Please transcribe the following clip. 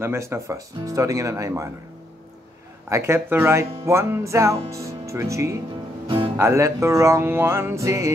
No mess, no fuss. Starting in an A minor. I kept the right ones out to achieve. I let the wrong ones in.